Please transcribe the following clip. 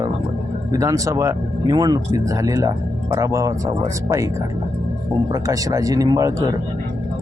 विधानसभा निवडणुकीत झालेला पराभवाचा वचपाही काढला. ओमप्रकाश राजे निंबाळकर.